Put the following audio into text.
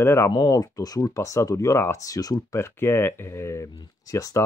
Rivelerà molto sul passato di Orazio, sul perché sia stato.